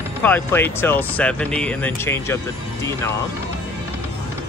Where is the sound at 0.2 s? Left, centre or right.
Centre.